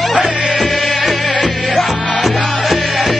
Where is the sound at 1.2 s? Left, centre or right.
Centre.